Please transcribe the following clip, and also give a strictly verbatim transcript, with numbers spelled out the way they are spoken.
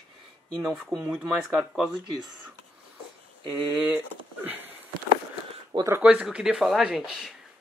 E não ficou muito mais caro por causa disso. É... Outra coisa que eu queria falar, gente.